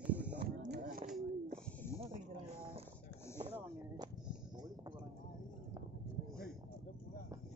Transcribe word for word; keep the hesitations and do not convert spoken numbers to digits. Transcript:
என்ன பண்றீங்க? வாங்க, போலீஸ் போகிறாங்க.